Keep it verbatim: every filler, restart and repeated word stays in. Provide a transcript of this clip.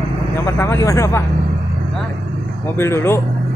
Yang pertama gimana, Pak? Hah? Mobil dulu.